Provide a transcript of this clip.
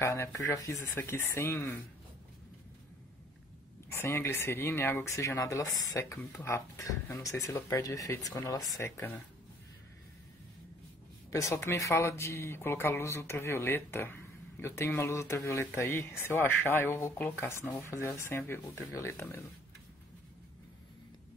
Né? Porque eu já fiz isso aqui sem a glicerina e água oxigenada, ela seca muito rápido. Eu não sei se ela perde efeitos quando ela seca, né? O pessoal também fala de colocar luz ultravioleta. Eu tenho uma luz ultravioleta aí, se eu achar eu vou colocar, senão eu vou fazer ela sem a ultravioleta mesmo.